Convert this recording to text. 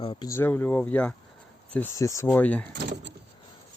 Підживлював я ці всі свої.